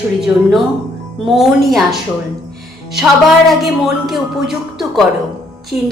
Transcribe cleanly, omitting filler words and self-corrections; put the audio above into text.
জন্য মনই আসল। সবার আগে মনকে উপযুক্ত করো।